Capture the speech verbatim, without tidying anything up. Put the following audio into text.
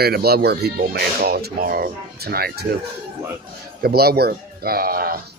The blood work people may call tomorrow, tonight too. What? The blood work uh,